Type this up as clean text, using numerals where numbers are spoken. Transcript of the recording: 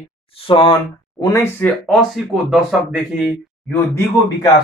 सन् 1980 को दशकदेखि यो दिगो विकास।